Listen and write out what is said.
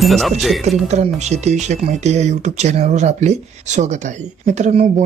नमस्कार शेतकरी मित्रांनो, शेतीविषयक माहिती या यूट्यूब चॅनलवर आपले स्वागत आहे. मित्रांनो.